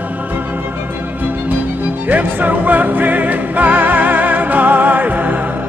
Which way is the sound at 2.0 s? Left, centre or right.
Right.